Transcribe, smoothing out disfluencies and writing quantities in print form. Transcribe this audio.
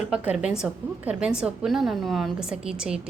ಸ್ವಲ್ಪ ಕರ್ಬೇವಿನ ಸೊಪ್ಪನ್ನ ನಾನು ಒಣಗಿಸೋಕೆ ಈಚೆ.